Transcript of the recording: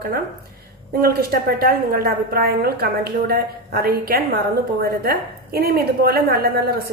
നിങ്ങൾക്കിഷ്ടപ്പെട്ടാൽ നിങ്ങളുടെ അഭിപ്രായങ്ങൾ കമന്റിലൂടെ അറിയിക്കാൻ മറന്നു പോകരുത്. ഇനിയും ഇതുപോലെ നല്ല നല്ല